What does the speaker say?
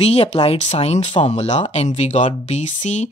We applied sine formula and we got BC.